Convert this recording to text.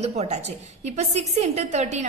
வந்து போட்டாச்சு. இப்போ 6 இன்ட்டு 13.